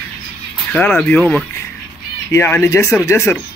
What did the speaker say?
خرب يومك، يعني جسر جسر.